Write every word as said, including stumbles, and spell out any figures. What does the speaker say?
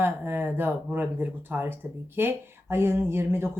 da vurabilir bu tarih tabii ki. Ayın yirmi dokuz.